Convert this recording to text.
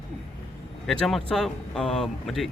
याच्यामागचा म्हणजे.